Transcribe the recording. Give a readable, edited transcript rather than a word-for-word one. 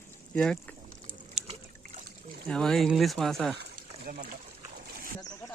एक. हे बघा, इंग्लिश मासा.